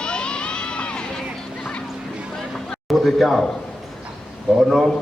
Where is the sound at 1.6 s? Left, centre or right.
Left.